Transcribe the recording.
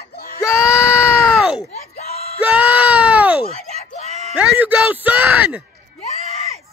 Go! Go! There you go, son! Yes!